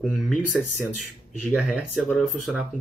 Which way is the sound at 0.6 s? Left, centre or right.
Left.